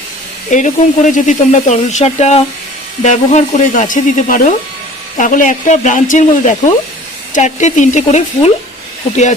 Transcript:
এরকম করে যদি তোমরা তরল সারটা ব্যবহার করে গাছে দিতে পারো, তাহলে একটা ব্রাঞ্চের মধ্যে দেখো 4টে 3টে করে ফুল ফুটে আছে।